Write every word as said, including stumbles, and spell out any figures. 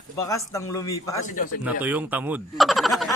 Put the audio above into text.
Bakas ng lumipas. Natuyong tamud.